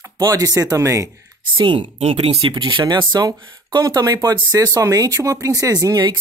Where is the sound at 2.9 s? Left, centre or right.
Right.